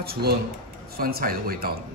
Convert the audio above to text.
除了酸菜的味道。